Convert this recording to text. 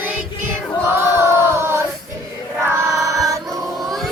В гості.